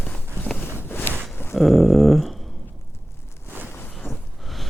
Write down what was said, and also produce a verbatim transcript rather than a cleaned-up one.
Uh.